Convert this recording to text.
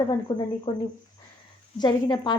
అనుకున్న కొన్ని జరిగిన.